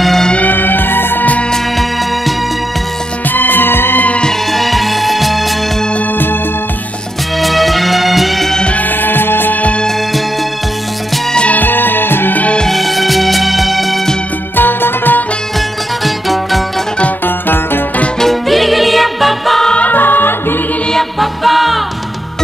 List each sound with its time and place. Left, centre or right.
0.0 s music: centre
0.4 s music: left
3.3 s music: left
4.5 s music: centre
7.3 s music: centre
8.7 s music: left
11.5 s music: left
12.6 s music: centre
14.5 s music: left
16.0 s music: centre
18.2 s music: centre
19.9 s music: left
21.2 s music: centre